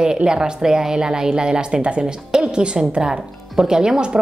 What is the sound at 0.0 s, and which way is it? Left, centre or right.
Speech, centre.